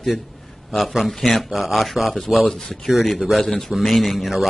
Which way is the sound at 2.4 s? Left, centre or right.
Centre.